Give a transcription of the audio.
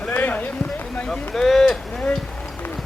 플레이.